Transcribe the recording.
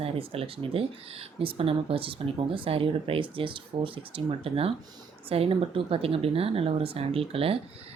Saris collection இது. Miss பண்ணாமல் purchase பண்ணிக்கோங்க. சாரியோட ப்ரைஸ் ஜஸ்ட் 460 மட்டும்தான். சாரீ நம்பர் 2 பார்த்திங்க அப்படின்னா நல்ல ஒரு சாண்டில் கலர்.